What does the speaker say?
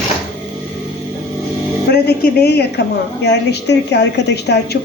Buradaki V yakamı yerleştirirken arkadaşlar çok